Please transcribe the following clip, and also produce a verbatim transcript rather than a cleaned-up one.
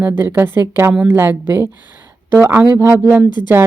আপনাদের কাছে কেমন লাগবে। তো আমি ভাবলাম যে যারা।